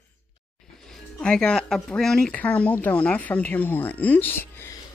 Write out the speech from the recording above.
I got a brownie caramel donut from Tim Hortons.